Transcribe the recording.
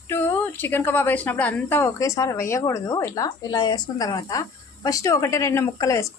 Chicken kebab వేసినప్పుడు అంతా ఒకేసారి వేయకూడదు. ఇలా ఇలా వేసుకున్న తర్వాత ఫస్ట్ ఒకటి రెండు ముక్కలు వేసుకోవాలి.